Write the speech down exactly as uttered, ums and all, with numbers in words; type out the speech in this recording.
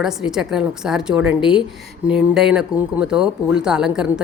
శ్రీచక్రాలను ఒకసారి చూడండి. నిండైన కుంకుమతో పువ్వులతో అలంకరణతో.